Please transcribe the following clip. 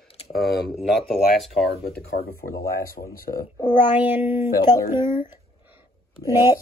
Not the last card, but the card before the last one. So Ryan Feltner. Mets.